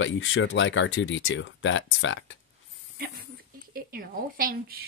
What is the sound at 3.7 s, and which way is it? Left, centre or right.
A woman's voice, right.